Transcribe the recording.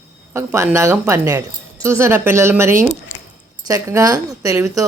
ఒక పన్నాగం పన్నాడు. చూసారా పిల్లలు, మరి చక్కగా తెలివితో.